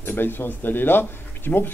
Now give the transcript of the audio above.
Eh ben, ils sont installés là, effectivement, parce